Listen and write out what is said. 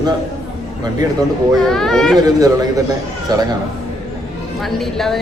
വണ്ടി എടുത്തോണ്ട് പോയി റൂമിൽ വരുന്നത് ചെല്ലണമെങ്കിൽ തന്നെ ചടങ്ങാണ്. വണ്ടി ഇല്ലാതെ.